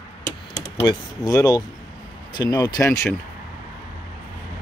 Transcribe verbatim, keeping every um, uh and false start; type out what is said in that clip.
with little to no tension.